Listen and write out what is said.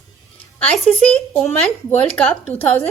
ICC Women World Cup 2000।